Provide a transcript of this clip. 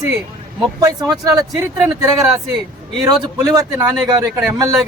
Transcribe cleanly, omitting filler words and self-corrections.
30 సంవత్సరాల చరిత్రను తిరగరాసి ఈ రోజు పులివర్తి నాని గారు ఇక్కడ ఎమ్మెల్యే.